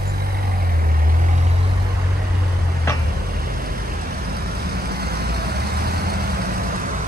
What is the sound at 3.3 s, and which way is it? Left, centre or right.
Vehicle, right.